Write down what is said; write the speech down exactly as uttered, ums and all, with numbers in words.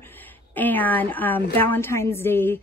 and um, Valentine's Day.